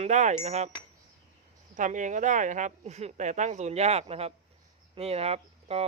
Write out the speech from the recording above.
ได้นะครับ ทำเองก็ได้นะครับ แต่ตั้งศูนย์ยากนะครับ นี่นะครับก็